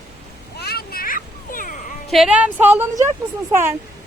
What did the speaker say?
Ya ne yapıyorsun? Kerem, sallanacak mısın sen?